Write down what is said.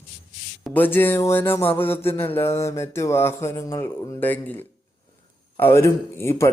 ഉപജീവന മാർഗത്തിനല്ലാതെ മറ്റ് വാഹനങ്ങൾ ഉണ്ടെങ്കിൽ അവരും ഈ